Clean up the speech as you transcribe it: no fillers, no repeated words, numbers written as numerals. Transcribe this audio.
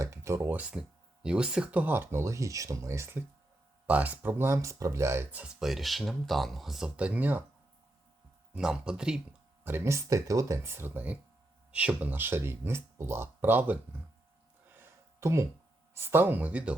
Так і дорослі, і усі, хто гарно логічно мислить, без проблем справляється з вирішенням даного завдання. Нам потрібно перемістити один сірник, щоб наша рівність була правильною. Тому ставимо відео.